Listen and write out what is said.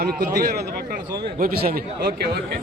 Gopiswamy. Okay okay.